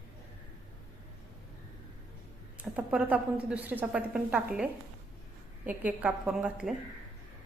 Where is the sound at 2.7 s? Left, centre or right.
Centre.